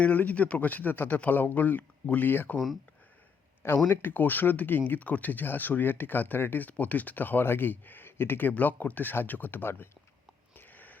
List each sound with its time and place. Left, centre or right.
0.0 s speech: left
3.8 s speech: left
4.1 s speech: left
10.5 s a sound: left